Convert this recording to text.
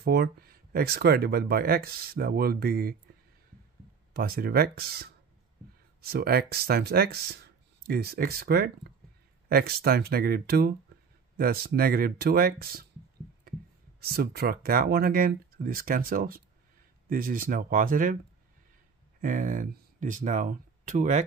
4. X squared divided by x, that will be positive x. So x times x is x squared. X times negative 2, that's negative 2x. Subtract that one again, so this cancels. This is now positive, and this is now 2x.